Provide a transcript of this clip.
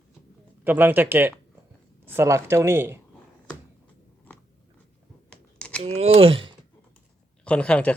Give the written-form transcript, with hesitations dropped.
กำลังจะแกะสลักเจ้านี่ ค่อนข้างจะ